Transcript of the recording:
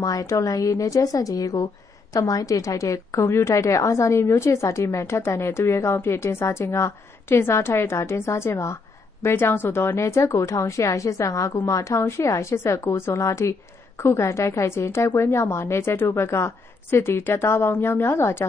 ရဲ့တော်လှန်ရေးနယ်ချဲ့ဆန့်ကျင်ရေးကို သမိုင်းတင်ထိုက်တဲ့ ဂုဏ်ပြုထိုက်တဲ့ အာဇာနည်မျိုးချစ်ဇာတိမာန်ထက်သန်တဲ့သူရဲကောင်းအဖြစ်တင်စားခြင်းက တင်စားထိုက်တာတင်စားခြင်းပါ။ဘဲကြောင့်ဆိုတော့ နယ်ချဲ့ကို 1885ခုမှ 1889ဇွန်လထိ ခုခံတိုက်ခိုက်ခြင်းတိုက်ပွဲများမှာ နယ်ချဲ့တို့ဘက်က စစ်သည်တပ်သားပေါင်းမြောက်များစွာကျ